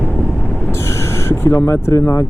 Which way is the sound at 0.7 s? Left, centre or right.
Left.